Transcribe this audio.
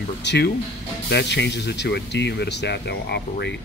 Number 2, that changes it to a dehumidistat that will operate